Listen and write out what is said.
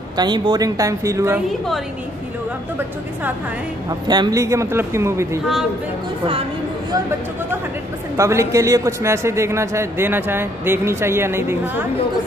कहीं boring time feel हुआ? कहीं बोरिंग नहीं फील होगा, हम तो बच्चों के साथ आए हैं। हाँ, फैमिली के मतलब की मूवी थी। हाँ बिल्कुल फैमिली मूवी और बच्चों को तो 100% पब्लिक के लिए कुछ मैसेज देना चाहें, देखनी चाहिए या नहीं देखनी? हाँ बिल्कुल।